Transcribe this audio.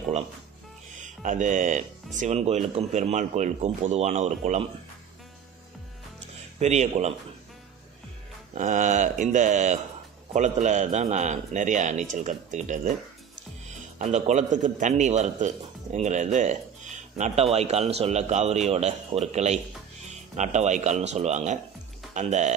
குளம். அது சிவன் கோயிலுக்கும் பெருமாள் கோயிலுக்கும் பொதுவான ஒரு குளம், பெரிய குளம். இந்த குளத்தில் தான் நான் நிறையா நீச்சல் கற்றுக்கிட்டது. அந்த குளத்துக்கு தண்ணி வரத்துங்கிறது நாட்ட வாய்க்கால்னு சொல்ல காவிரியோட ஒரு கிளை நாட்ட வாய்க்கால்னு சொல்லுவாங்க. அந்த.